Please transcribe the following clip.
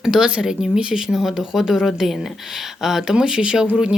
до середньомісячного доходу родини. Тому що ще у грудні